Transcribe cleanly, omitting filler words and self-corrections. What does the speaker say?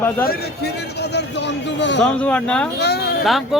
বাজার জমজমাট না? দাম কম।